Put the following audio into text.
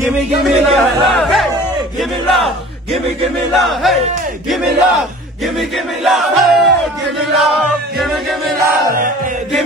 Give me, give me love. Hey, give me love. Give me, give me love. Hey, give me love. Give me, give me love. Hey, give me love. Give me, give me love. Give.